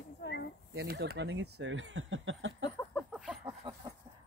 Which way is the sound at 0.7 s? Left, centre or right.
Right.